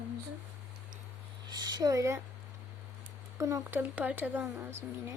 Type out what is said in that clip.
Şöyle bu noktalı parçadan lazım yine.